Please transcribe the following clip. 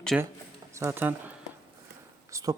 Zaten stop.